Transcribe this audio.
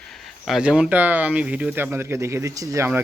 আর যেমনটা আমি ভিডিওতে আপনাদেরকে দেখিয়ে দিচ্ছি যে আমরা।